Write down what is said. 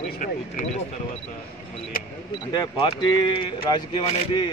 ఇంకా 2-3 డేస్ తర్వాత మళ్ళీ అంటే పార్టీ రాజకీయం అనేది.